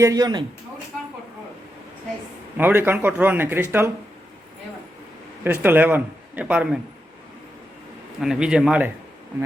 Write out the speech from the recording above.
એરિયો નહીં, મવડી કણકોટ રોડ ને crystal heaven apartment અને બીજે માળે. અમે.